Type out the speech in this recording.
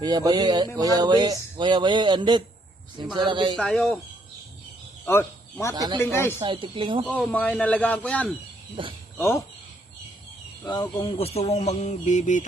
Kuya Bayoy, May Kuya Bayoy, Kuya Bayoy, andit. Sinsya na kay tayo. Oh, mga tikling guys. Oh, tikling oh. Oh, mga inalagaan ko yan. Oh. Kung gusto mong mangbibi.